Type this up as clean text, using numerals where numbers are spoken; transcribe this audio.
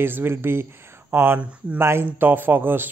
Will be on 9th of August.